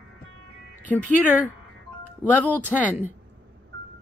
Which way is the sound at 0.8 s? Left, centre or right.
Centre.